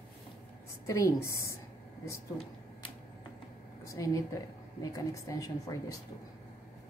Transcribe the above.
Strings, these two, because I need to make an extension for this two.